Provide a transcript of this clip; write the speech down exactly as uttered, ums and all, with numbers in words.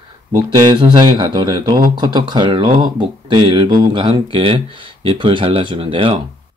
목대에 손상이 가더라도 커터칼로 목대 일부분과 함께 잎을 잘라주는데요.